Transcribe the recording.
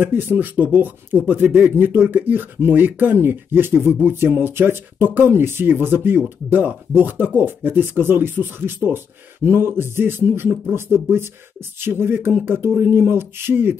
Написано, что Бог употребляет не только их, но и камни. Если вы будете молчать, то камни сии возопьют. Да, Бог таков, это и сказал Иисус Христос. Но здесь нужно просто быть с человеком, который не молчит.